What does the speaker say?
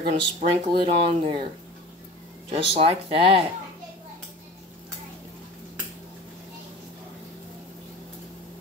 You're going to sprinkle it on there. Just like that.